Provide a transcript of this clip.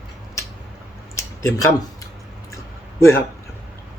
เต็มคำด้วยครับ